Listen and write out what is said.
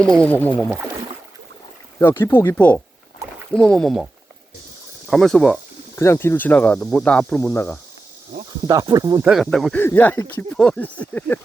어머머머머머머. 야, 깊어, 깊어. 어머머머머. 가만 있어봐. 그냥 뒤로 지나가. 뭐, 나 앞으로 못 나가. 어? 나 앞으로 못 나간다고. 야, 이 깊어, 씨.